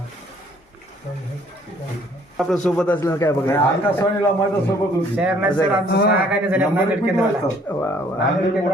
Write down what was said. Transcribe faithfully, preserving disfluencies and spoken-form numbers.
आपल्या सोबत असलं काय बघा. आकाशवाणीला माझ्यासोबत होती. शहर नाही सर, आमचं सहा गाणे झाले नांदेड केंद्राला. वा वा. नांदेड केंद्र.